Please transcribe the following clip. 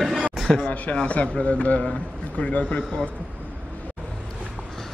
La scena sempre del corridoio con le porte.